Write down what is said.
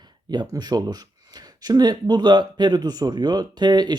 Yapmış olur. Şimdi burada periyodu soruyor. T.